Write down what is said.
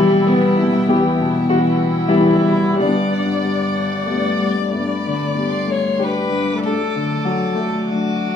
(no speech)